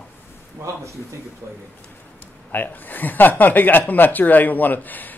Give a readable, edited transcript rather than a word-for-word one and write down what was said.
Well, how much do you think it played into? I'm not sure I even want to.